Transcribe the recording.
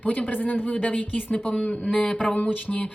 Потім президент видав якісь неправомочні.